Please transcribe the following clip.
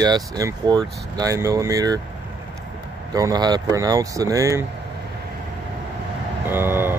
Imports 9mm. Don't know how to pronounce the name.